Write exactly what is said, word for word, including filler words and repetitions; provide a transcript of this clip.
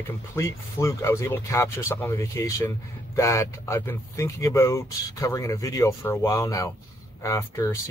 Complete fluke, I was able to capture something on my vacation that I've been thinking about covering in a video for a while now after seeing.